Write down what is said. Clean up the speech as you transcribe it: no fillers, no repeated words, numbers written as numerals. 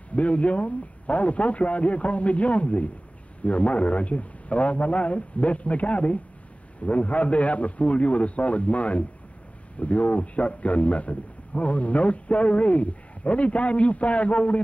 Bill Jones. All the folks around here call me Jonesy. You're a miner, aren't you? All my life. Best in the county. Well, then how'd they happen to fool you with a solid mine? With the old shotgun method? Oh, no sirree. Anytime you fire gold in